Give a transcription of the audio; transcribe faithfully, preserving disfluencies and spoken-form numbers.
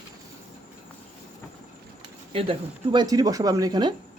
এই দেখো, two by three বসাবো আমরা এখানে।